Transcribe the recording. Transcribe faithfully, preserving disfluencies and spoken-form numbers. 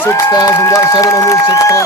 Six thousand seven hundred six.